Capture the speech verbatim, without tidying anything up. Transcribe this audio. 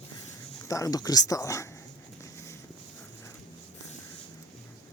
Так, до кристала.